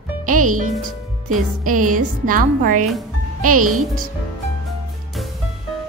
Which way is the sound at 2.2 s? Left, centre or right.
Right.